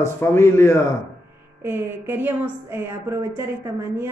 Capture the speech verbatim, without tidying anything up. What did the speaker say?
Familia. Eh, queríamos eh, aprovechar esta mañana.